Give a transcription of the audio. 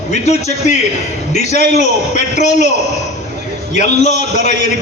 ವಿದ್ಯುತ್ ಶಕ್ತಿ, diesel, petrol ಎಲ್ಲ ದರ ಏರಿಕೆ.